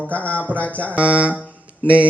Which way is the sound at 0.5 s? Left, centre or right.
Left.